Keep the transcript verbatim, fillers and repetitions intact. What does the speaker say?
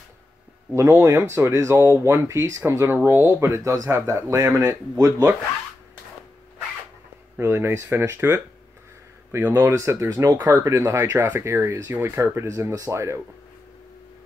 Linoleum, so it is all one piece, comes in a roll, but it does have that laminate wood look. Really nice finish to it. But you'll notice that there's no carpet in the high traffic areas. The only carpet is in the slide out.